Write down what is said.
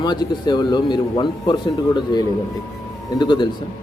సామాజిక సేవల్లో మీరు 1% కూడా చేయలేదండి. ఎందుకో తెలుసా?